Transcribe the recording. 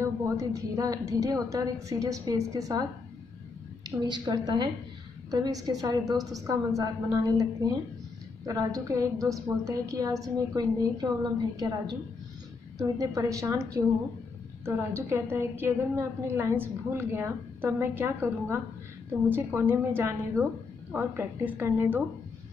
वो बहुत ही धीरे धीरे होता है और एक सीरियस फेस के साथ विश करता है। तभी उसके सारे दोस्त उसका मजाक बनाने लगते हैं। तो राजू का एक दोस्त बोलता है कि आज तुम्हें कोई नई प्रॉब्लम है क्या राजू, तुम इतने परेशान क्यों हो? तो राजू कहता है कि अगर मैं अपनी लाइंस भूल गया तब मैं क्या करूँगा, तो मुझे कोने में जाने दो और प्रैक्टिस करने दो।